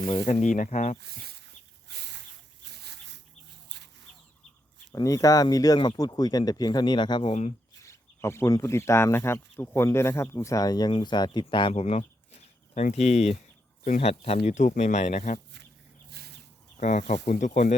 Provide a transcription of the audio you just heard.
มอกันดีนะครับ วันนี้ก็มีเรื่องมาพูดคุยกันแต่เพียงเท่านี้แหละครับผม ขอบคุณผู้ติดตามนะครับ ทุกคนด้วยนะครับ อุตส่าห์ยังอุตส่าห์ติดตามผมเนาะ ทั้งที่เพิ่งหัดทำ YouTube ใหม่ๆนะครับ ก็ขอบคุณทุกคนด้วย